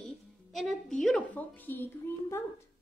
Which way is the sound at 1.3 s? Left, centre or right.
Left.